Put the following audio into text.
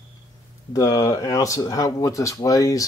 The ounce, what this weighs.